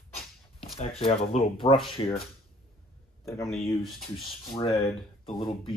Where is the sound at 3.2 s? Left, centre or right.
Centre.